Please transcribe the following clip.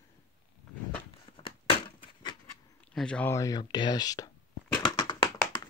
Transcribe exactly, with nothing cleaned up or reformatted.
It's all your dust.